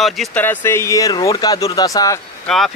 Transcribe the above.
और जिस तरह से ये रोड का दुर्दशा काफ़ी।